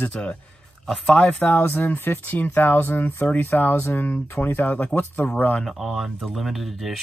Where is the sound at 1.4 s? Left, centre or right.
Left.